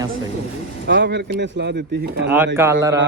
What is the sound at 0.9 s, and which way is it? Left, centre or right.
Speech, right.